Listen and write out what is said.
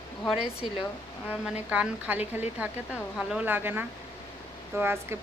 ঘরে ছিল, মানে কান খালি খালি থাকে তো ভালো লাগে না। তো আজকে।